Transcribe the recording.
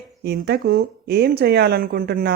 ఇంతకు ఏం చేయాలనుకుంటున్నా?